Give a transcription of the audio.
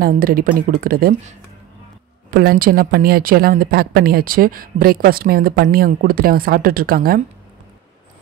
நான் வந்து ரெடி பண்ணி கொடுக்குறது. இப்போ லஞ்ச் என்ன பண்ணியாச்சு, எல்லாம் வந்து பேக் பண்ணியாச்சு. பிரேக்ஃபாஸ்ட்டுமே வந்து பண்ணி அவங்க கொடுத்துட்டு அவங்க சாப்பிட்டுட்ருக்காங்க.